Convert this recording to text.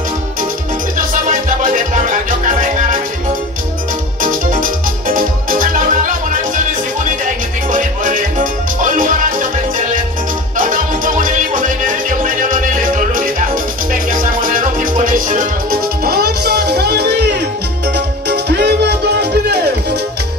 Amba Calvin! King of Happiness!